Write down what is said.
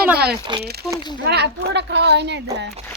কোনো চিন্তা। পুরোটা খাওয়া হয় নাই।